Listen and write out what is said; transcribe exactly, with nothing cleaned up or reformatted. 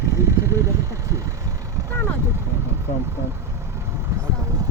ইচ্ছা করে জ্যাকেট পাচ্ছি। তা নয় তো। From from.